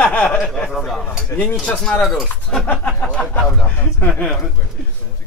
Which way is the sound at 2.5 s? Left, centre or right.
Centre.